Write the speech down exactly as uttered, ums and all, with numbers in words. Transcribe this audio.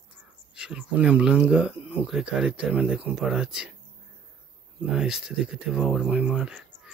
Și îl punem lângă, nu cred că are termen de comparație. Da, este de câteva ori mai mare.